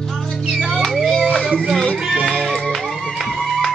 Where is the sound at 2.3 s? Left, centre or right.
Centre.